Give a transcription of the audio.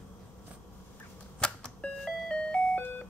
(no speech)